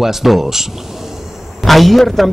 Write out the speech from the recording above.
2. Ayer también.